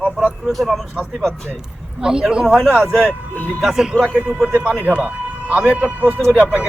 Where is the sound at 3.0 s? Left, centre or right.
Left.